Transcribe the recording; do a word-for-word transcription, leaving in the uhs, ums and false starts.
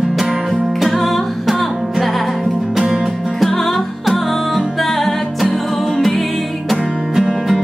Come back, come back to me.